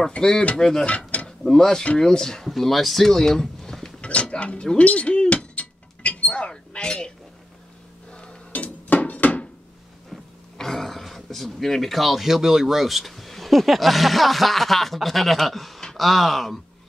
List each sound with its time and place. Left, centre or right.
0.2 s speech: centre
0.8 s mechanisms: left
1.5 s speech: centre
3.1 s a sound: centre
4.0 s dishes: left
4.6 s speech: left
5.3 s a sound: left
8.1 s dishes: left
8.5 s a sound: left
10.0 s speech: centre